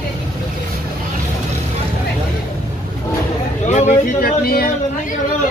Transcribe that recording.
ये मीठी चटनी है।